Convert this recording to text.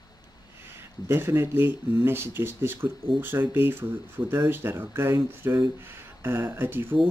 Definitely messages. This could also be for those that are going through a divorce.